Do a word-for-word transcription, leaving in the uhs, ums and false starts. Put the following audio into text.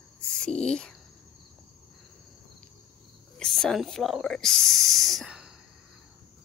See? Sunflowers.